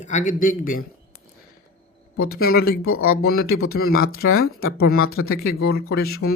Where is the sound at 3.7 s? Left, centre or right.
Left.